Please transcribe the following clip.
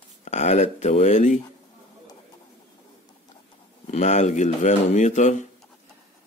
على التوالي مع الجلفانوميتر.